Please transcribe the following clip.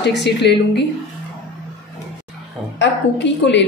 Plastic sheet ले लूँगी। अब कुकी को ले।